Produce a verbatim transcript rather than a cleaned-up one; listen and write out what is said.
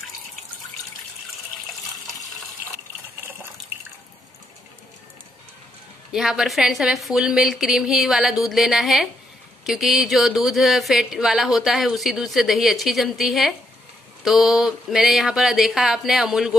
यहाँ पर फ्रेंड्स हमें full milk cream ही वाला दूध लेना है, क्योंकि जो दूध फेट वाला होता है उसी दूध से दही अच्छी जमती है। तो मैंने यहाँ पर देखा आपने अमूल।